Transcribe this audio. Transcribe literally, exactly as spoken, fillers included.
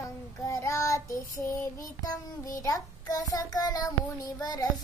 शङ्करातिसेवितं विरक्कसकलमुनिवर.